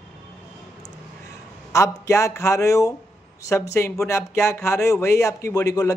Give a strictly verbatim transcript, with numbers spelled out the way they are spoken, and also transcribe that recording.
आप क्या खा रहे हो सबसे इम्पोर्टेंट, आप क्या खा रहे हो वही आपकी बॉडी को लग।